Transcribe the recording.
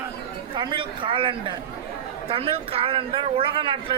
Tamil calendar உலக நாட்டில்.